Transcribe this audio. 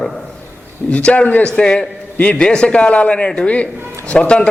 విచారం చేస్తే ఈ దేశకాలాలు అనేటివి స్వతంత్ర.